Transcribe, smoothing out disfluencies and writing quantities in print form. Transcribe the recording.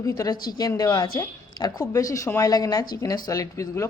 ভিতরে চিকেন দেওয়া আছে, আর খুব বেশি সময় লাগে না চিকেনের সলিড পিসগুলো।